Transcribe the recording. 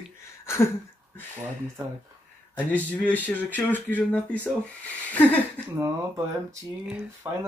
Dokładnie tak. A nie zdziwiłeś się, że książki żem napisał? No, powiem ci, fajna.